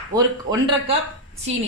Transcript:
1.5 cup Seeni.